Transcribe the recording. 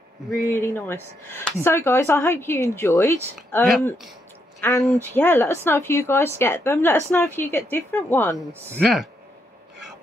Really nice. So guys, I hope you enjoyed. And yeah, let us know if you guys get them. Let us know if you get different ones. Yeah.